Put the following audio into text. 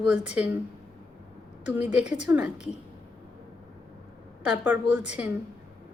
বলছেন, তুমি দেখেছো নাকি? তারপর বলছেন,